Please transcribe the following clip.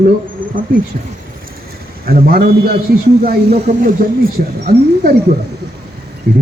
పంపించాడు. ఆయన మానవునిగా, శిశువుగా ఈ లోకంలో జన్మించాడు అందరి కొరకు. ఇది.